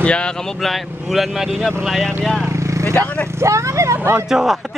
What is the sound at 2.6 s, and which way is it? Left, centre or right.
Vehicle, right.